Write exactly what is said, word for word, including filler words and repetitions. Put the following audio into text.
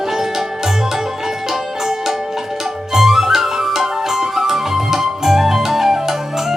(no speech)